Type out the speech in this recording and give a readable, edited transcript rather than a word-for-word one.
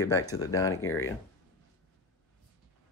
Get back to the dining area.